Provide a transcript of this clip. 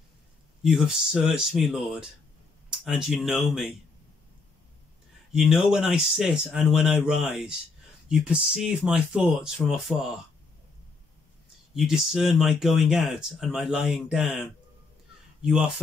You have searched me, Lord, and you know me. You know when I sit and when I rise. You perceive my thoughts from afar. You discern my going out and my lying down. You are